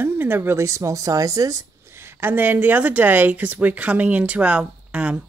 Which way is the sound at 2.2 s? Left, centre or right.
Right.